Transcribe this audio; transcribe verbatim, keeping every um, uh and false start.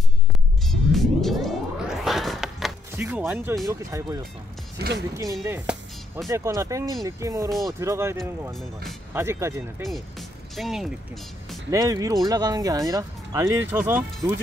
지금 완전 이렇게 잘 걸렸어. 지금 느낌인데 어쨌거나 back lip 느낌으로 들어가야 되는 거 맞는 거야. 아직까지는 back lip, back lip 느낌. 레일 위로 올라가는 게 아니라 ollie를 쳐서 nose.